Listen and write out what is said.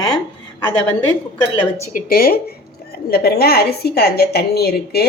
அதை வந்து குக்கரில் வச்சுக்கிட்டு இந்த பாருங்க அரிசி களைஞ்ச தண்ணி இருக்குது.